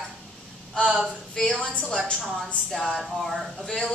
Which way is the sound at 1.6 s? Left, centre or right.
Left.